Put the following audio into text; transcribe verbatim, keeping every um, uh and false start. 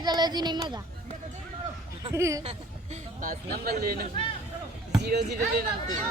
তাহলে দিনে মজা। পাঁচ number lane, zero zero lane.